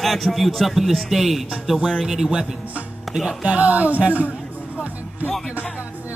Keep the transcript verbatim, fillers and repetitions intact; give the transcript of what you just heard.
Attributes up in the stage if they're wearing any weapons. They got that high tech. Fucking kick to the goddamn.